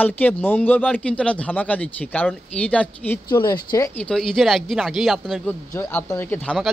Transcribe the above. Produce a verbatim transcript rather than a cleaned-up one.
কালকে মঙ্গলবার কিন্তু একটা ধামাকা দিচ্ছি, কারণ ঈদ আর ঈদ চলে এসছে। তো ঈদের একদিন আগেই আপনাদেরকে আপনাদেরকে ধামাকা।